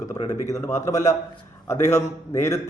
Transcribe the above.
പ്രകടിപ്പിക്കുന്നുണ്ട്. മാത്രമല്ല, അദ്ദേഹം നേരത്തെ